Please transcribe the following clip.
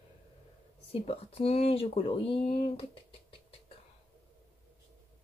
C'est parti, je colorie. Tac, tac, tac, tac, tac.